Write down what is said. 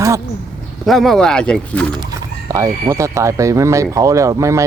ด เรามาว่าจังซี่แหม ตาย ผมว่าถ้าตายไปไม่เผาแล้วไม่